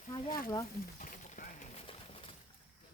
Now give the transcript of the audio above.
หายากเหรอ?